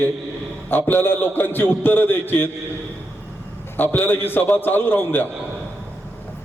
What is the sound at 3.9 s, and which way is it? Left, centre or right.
A man's voice, left.